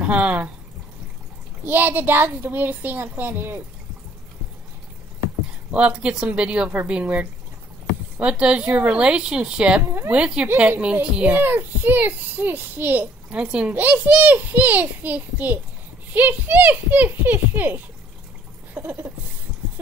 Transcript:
Huh? Yeah, the dog is the weirdest thing on planet Earth. We'll have to get some video of her being weird. What does your relationship with your pet mean to you? I think.